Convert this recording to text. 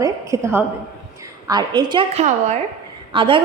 খেতে হবে। আর এটা খাওয়ার আধা।